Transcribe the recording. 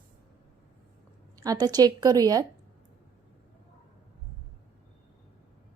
आता चेक करूयात.